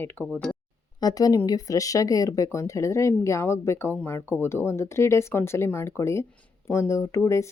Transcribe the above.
ಇಟ್ಕೋಬೋದು. ಅಥವಾ ನಿಮಗೆ ಫ್ರೆಶ್ಶಾಗೇ ಇರಬೇಕು ಅಂತ ಹೇಳಿದ್ರೆ ನಿಮ್ಗೆ ಯಾವಾಗ ಬೇಕು ಅವಾಗ ಮಾಡ್ಕೋಬೋದು. ಒಂದು 3 ಡೇಸ್ಗೆ ಒಂದ್ಸಲಿ ಮಾಡ್ಕೊಳ್ಳಿ. ಒಂದು 2 ಡೇಸ್.